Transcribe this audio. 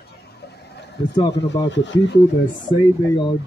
It's talking about the people that say they are.